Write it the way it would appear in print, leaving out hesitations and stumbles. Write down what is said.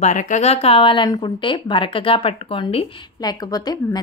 బరకగా కావాలనుకుంటే బరకగా పట్టుకోండి, లేకపోతే.